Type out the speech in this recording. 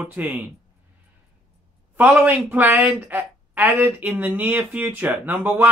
Following planned added in the near future. Number 1.